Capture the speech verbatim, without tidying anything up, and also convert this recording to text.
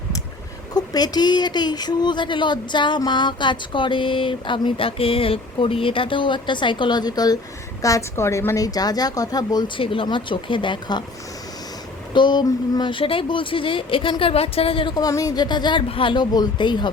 খুব পেটি একটা ইস্যুজ, একটা লজ্জা, মা কাজ করে, আমি তাকে হেল্প করি, এটাতেও একটা সাইকোলজিক্যাল কাজ করে। মানে যা যা কথা বলছে এগুলো আমার চোখে দেখা। তো সেটাই বলছি যে এখানকার বাচ্চারা যেরকম, আমি যেটা যার ভালো বলতেই হবে।